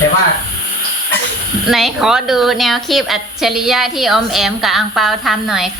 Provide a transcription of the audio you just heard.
แต่ว่า ไหนขอดูแนวคีบอัจฉริยะที่ออมแอมกับอังเปาทำหน่อย